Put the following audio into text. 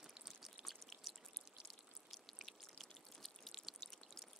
(no speech)